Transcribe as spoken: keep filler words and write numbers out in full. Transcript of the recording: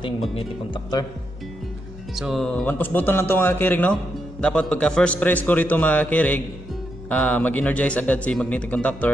Ating magnetic contactor. So, one push button lang to mga kirig, no? Dapat pagka first press ko rito mga kirig, uh, mag-energize agad si magnetic contactor.